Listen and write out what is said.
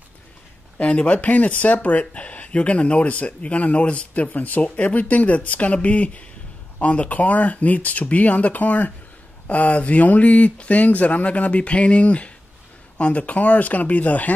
And if I paint it separate, you're gonna notice it. You're gonna notice the difference. So everything that's gonna be on the car needs to be on the car. The only things that I'm not gonna be painting on the car is gonna be the